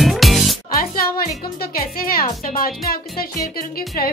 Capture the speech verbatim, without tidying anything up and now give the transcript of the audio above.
अस्सलाम वालेकुम। तो कैसे हैं आप सब? आज मैं आपके साथ शेयर करूंगी फ्राई।